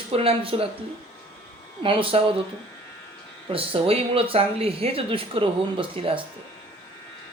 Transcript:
दुष्परिणाम दिसू लागतील, माणूस सावध होतो. पण सवयीमुळं चांगली हेच दुष्कर होऊन बसलेलं असतं.